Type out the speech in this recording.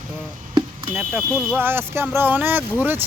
তো নেটটা খুলবো। আজকে আমরা অনেক ঘুরেছি।